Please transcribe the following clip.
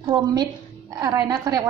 รวมมิตรอะไรนะเขาเรียกว่า